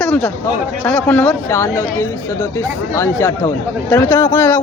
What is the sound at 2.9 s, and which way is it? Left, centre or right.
Speech, centre.